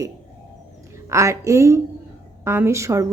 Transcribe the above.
আর এই আমের শরবত।